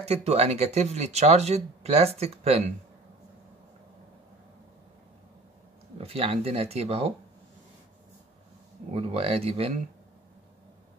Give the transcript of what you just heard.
To a negatively charged plastic pen. في عندنا tape اهو، وادي pen.